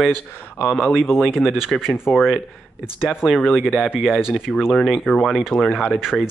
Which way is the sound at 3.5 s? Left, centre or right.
Centre.